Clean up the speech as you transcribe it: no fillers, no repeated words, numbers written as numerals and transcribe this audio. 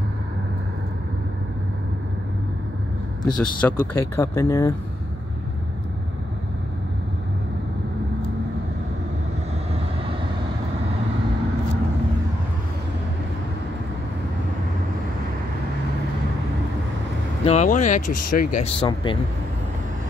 There's a Circle K cup in there. Now, I want to actually show you guys something.